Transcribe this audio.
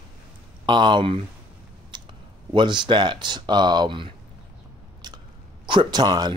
What is that? Krypton.